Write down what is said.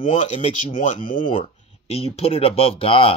Want, it makes you want more, and you put it above God.